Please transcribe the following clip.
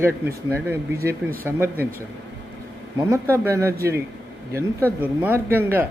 ప్రతిఘటనిస్తుంది అంటే బీజేపీని సమర్థించదు. మమతా బెనర్జీ ఎంత దుర్మార్గంగా.